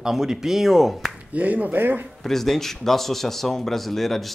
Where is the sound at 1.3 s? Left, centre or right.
Right.